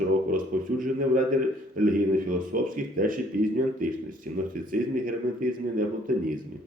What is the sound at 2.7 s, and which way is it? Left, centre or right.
Speech, right.